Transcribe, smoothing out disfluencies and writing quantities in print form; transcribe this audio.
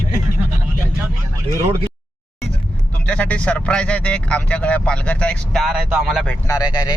तुमच्यासाठी सरप्राईज आहे ते एक. आमच्याकडे पालघरचा एक स्टार आहे, तो आम्हाला भेटणार आहे. काय रे?